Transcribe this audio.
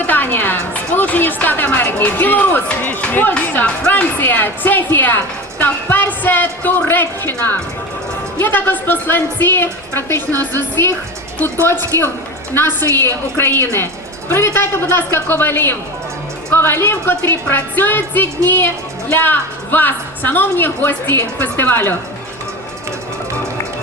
Британія, Сполучені Штати Америки, Білорусь, Польща, Франція, Чехія та вперше Туреччина. Є також посланці практично з усіх куточків нашої України. Привітайте, будь ласка, ковалів. Ковалів, котрі працюють ці дні для вас, шановні гості фестивалю.